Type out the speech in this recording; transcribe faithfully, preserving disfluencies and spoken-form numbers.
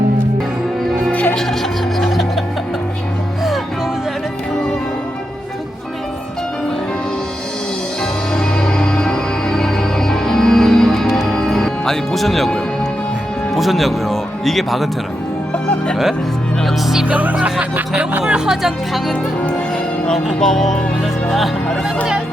너무 잘했어. 덕분에 정말. 아니 보셨냐고요? 보셨냐고요? 이게 박은태라고. 네? 역시 명불 명불허전 박은태. 아, 고마워.